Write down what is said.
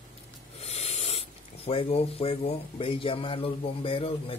Fuego, fuego, ve y llama a los bomberos, me